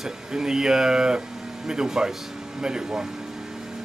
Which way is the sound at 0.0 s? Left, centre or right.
Centre.